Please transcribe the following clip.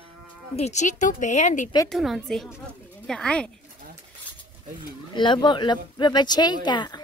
Ntim tsib tug pem, ntim peb tug no ntxiv. Yog aib. Lawv pais tsheb cas.